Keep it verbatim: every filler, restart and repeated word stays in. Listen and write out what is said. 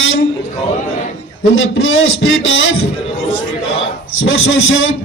In the true spirit of sportsmanship.